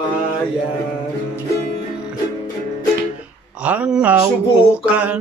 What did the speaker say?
Bayan. Ang Subukan.